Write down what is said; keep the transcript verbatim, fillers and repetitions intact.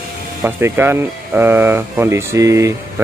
Pastikan eh, kondisi.